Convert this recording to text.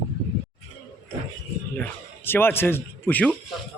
સેવા છે પૂછ્યું.